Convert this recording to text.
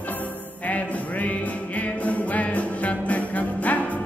Every year when summer comes round.